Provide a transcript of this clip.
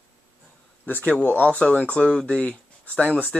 This kit will also include the stainless steel